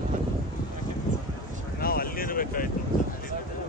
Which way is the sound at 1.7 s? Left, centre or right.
Left.